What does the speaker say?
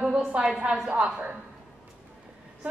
Google Slides has to offer. So